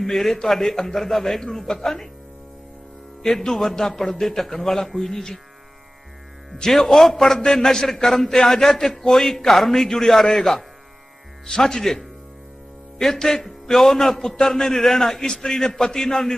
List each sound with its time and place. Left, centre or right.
0.0 s a man's voice: centre
0.7 s a man's voice: centre
0.9 s a man's voice: centre
3.5 s a man's voice: centre
3.8 s a man's voice: centre
6.6 s a man's voice: centre
13.1 s a man's voice: centre